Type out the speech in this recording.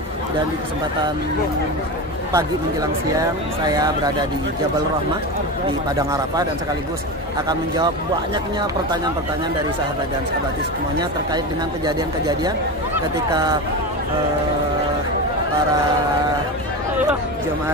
Dan di kesempatan pagi menjelang siang saya berada di Jabal Rahmah di Padang Arafah dan sekaligus akan menjawab banyaknya pertanyaan-pertanyaan dari sahabat dan sahabati semuanya terkait dengan kejadian-kejadian ketika para jemaah.